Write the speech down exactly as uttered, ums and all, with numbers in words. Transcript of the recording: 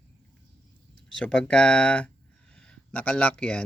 So pagka nakalock yan,